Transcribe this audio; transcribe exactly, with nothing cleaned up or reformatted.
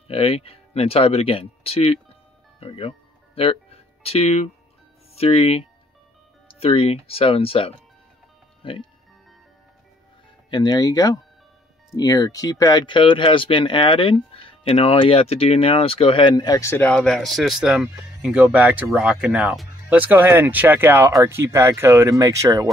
Okay, and then type it again. Two, there we go. There, two, three, three, seven, seven. Right? And there you go. Your keypad code has been added, and all you have to do now is go ahead and exit out of that system and go back to rocking out. Let's go ahead and check out our keypad code and make sure it works.